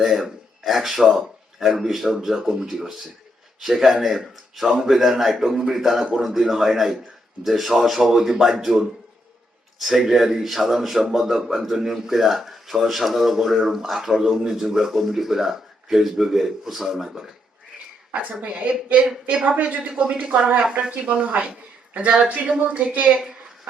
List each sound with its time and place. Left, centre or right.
0.0 s a man's voice: centre
18.1 s speech: right
20.2 s speech: right
20.9 s speech: right
22.6 s speech: right